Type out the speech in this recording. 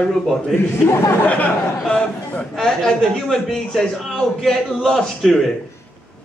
Robot lately. And the human being says, "Oh, get lost to it."